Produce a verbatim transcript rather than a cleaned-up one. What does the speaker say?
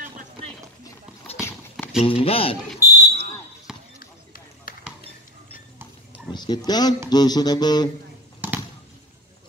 Trinidad. Basket count, jersey number.